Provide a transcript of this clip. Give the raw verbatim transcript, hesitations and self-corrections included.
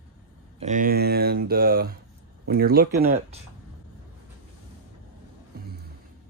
And uh, when you're looking at